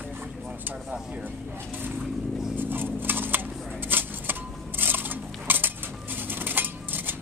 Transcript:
You want to start about here.